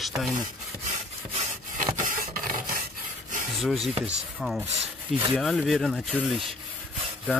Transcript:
Steine. So sieht es aus. Ideal wäre natürlich dann.